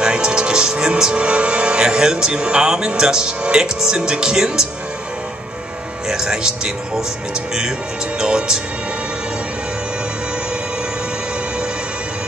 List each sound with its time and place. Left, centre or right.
0.0 s speech: centre
6.0 s speech: centre